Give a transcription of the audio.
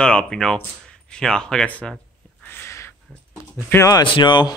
Setup, you know. Yeah, like I said. To be honest, you know,